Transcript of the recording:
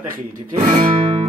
Chi, ti.